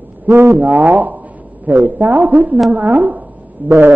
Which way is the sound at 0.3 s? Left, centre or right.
Right.